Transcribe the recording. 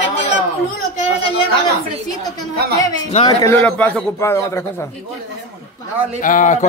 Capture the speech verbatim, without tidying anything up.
Lulo, que es la lleva de hombrecito que no se lleve. No, es que Lulo pasa ocupado en otras cosas. Ah,